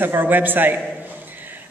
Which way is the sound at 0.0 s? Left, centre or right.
Right.